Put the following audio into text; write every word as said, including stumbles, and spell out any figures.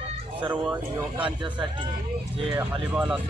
सर्व युवकांच्यासाठी जे volleyball असो.